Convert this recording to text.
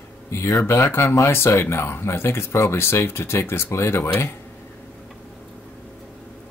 You're back on my side now, and I think it's probably safe to take this blade away.